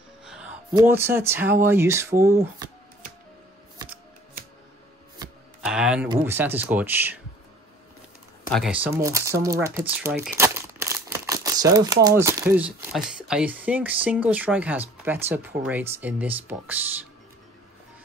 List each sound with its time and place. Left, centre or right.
0.2 s a sound: centre
0.7 s speech: centre
5.7 s speech: centre
8.5 s speech: centre